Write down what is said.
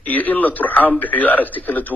Iyo in la turxaan bixiyo aragti kala duwan.